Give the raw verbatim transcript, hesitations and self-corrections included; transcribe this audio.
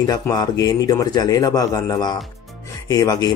ලිඳක් මාර්ගයෙන් ඉඩමට ජලය ලබා ගන්නවා. ඒ වගේම.